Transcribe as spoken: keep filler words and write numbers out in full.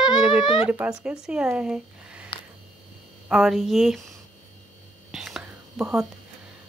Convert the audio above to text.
मेरा बेटू मेरे पास कैसे आया है। और ये बहुत।